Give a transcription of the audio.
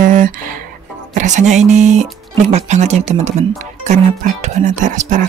Rasanya ini nikmat banget ya teman-teman, karena paduan antara asparagus.